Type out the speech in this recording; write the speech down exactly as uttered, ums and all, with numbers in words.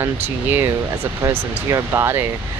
To you as a person, to your body.